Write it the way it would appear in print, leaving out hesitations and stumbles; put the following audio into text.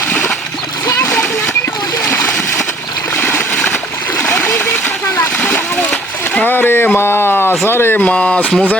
আরে মাছ, আরে মাছ।